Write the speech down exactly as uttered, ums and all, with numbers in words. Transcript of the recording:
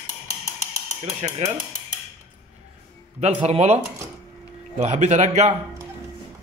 كده شغال. ده الفرمله، لو حبيت ارجع.